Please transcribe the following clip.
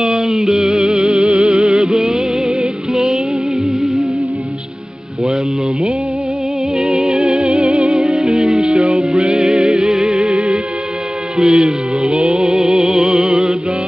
Under the close, when the morning shall break, please the Lord.